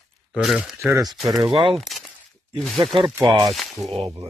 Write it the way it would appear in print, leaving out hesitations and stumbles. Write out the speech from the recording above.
Через перевал і в Закарпатську область.